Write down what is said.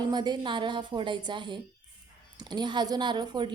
मध्ये नारळ हा फोडायचा आहे आणि हा जो नारळ फोडला.